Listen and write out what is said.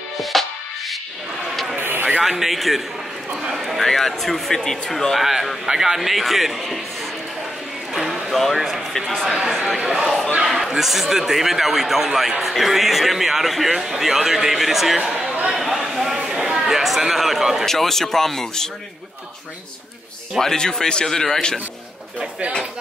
I got naked. I got $252. I got naked. $2.50. Like, what the fuck? This is the David that we don't like. Please get me out of here. The other David is here. Yeah, send the helicopter. Show us your prom moves. Why did you face the other direction?